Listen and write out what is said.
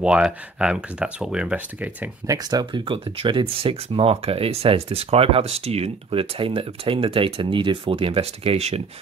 wire, because that's what we're investigating. Next up, we've got the dreaded 6 marker. It says, describe how the student would obtain the data needed for the investigation.